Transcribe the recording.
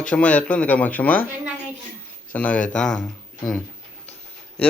కామాక్షమ్మ, ఎట్లుంది కామాక్షమ్మ? ಚೆನ್ನಾಗೈತಾ?